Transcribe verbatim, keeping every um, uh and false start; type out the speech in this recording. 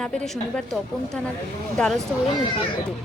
না পেরে শনিবার তপন থানার দ্বারস্থ হলেন ওই গৃহবধূ।